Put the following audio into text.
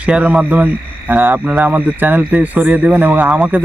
শেয়ারের মাধ্যমে আপনারা আমাদের চ্যানেলটি ছড়িয়ে দেবেন এবং আমাকে।